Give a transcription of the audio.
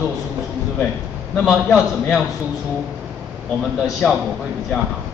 做输出，对不对？那么要怎么样输出，我们的效果会比较好？